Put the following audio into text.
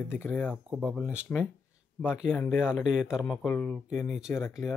दिख रहे हैं आपको बबल नेस्ट में। बाकी अंडे ऑलरेडी थर्माकोल के नीचे रख लिया।